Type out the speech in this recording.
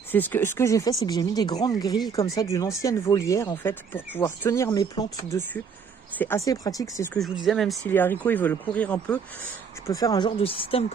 C'est ce que j'ai fait, c'est que j'ai mis des grandes grilles comme ça d'une ancienne volière en fait pour pouvoir tenir mes plantes dessus. C'est assez pratique, c'est ce que je vous disais, même si les haricots ils veulent courir un peu, je peux faire un genre de système.